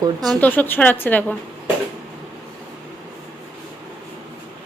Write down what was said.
এখন তোষক ছড়াচ্ছে দেখো।